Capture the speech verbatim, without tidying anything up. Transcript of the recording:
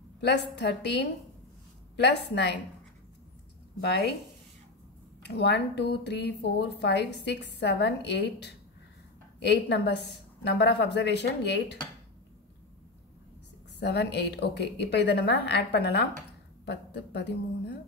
plus thirteen plus nine by one two three four five six seven eight eight numbers number of observation eight six seven eight okay இப்போ இதை நம்ம add பண்ணலாம். பத்து, பதிமூணு.